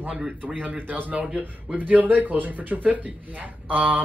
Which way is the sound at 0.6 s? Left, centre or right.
Right.